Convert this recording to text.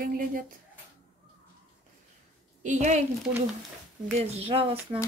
Выглядят. И я их буду безжалостно.